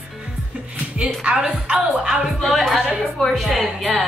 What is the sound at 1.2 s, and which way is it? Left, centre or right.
Speech, right.